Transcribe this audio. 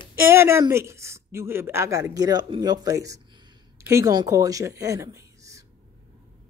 Enemies. You hear me? I got to get up in your face. He going to cause your enemies.